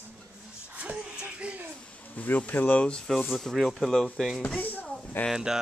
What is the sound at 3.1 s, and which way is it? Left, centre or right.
A man's voice, centre.